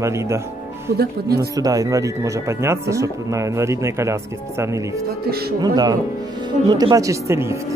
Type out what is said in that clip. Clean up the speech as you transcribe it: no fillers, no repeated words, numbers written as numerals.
Инвалида. Куда подняться? Ну сюда инвалид може подняться, щоб на инвалидной коляске специальный лифт. А ти що? Ну да. Ну ти бачиш, це ліфт.